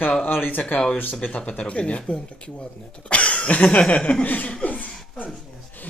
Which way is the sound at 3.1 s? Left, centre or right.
Left.